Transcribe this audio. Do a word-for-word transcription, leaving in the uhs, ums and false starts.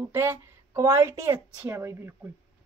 है, क्वालिटी अच्छी है भाई बिल्कुल।